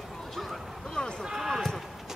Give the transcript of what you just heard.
Come on, come on.